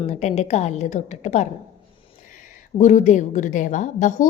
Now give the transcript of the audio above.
നിന്നിട്ട് എന്റെ കാലിൽ തൊട്ടിട്ട് പറഞ്ഞു, ഗുരുദേവ് ഗുരുദേവ, ബഹു.